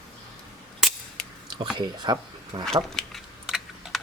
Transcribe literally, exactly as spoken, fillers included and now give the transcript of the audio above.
โอเคครับ มาครับ